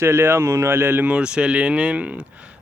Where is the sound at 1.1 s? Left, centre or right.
Centre.